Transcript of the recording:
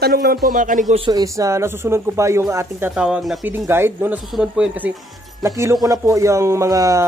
Tanong naman po mga kanegosyo is nasusunod ko pa yung ating tatawag na feeding guide, no? Nasusunod po yun kasi nakilo ko na po yung mga